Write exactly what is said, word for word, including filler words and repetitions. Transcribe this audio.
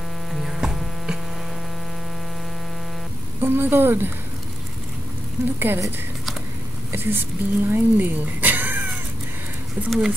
In your room. Oh my god. Look at it. It is blinding. With all this.